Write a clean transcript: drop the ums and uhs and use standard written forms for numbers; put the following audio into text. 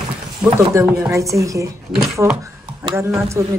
Both of them were writing here before Adanna told me.